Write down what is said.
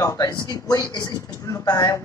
होता है। इसकी कोई ऐसे स्टूडेंट होता है।